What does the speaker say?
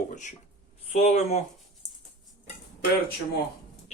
Овочі. Солимо, перчимо.